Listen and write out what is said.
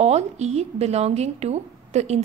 All E belonging to the